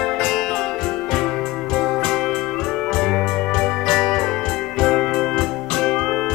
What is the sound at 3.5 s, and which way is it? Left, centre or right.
Music, centre.